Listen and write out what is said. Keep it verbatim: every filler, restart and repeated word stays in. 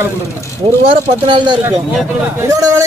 ஒரு வாரம் பத்து நாள் தான் இருக்கும். இதோட விலை?